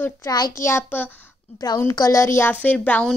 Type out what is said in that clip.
तो ट्राई कि आप ब्राउन कलर या फिर ब्राउन।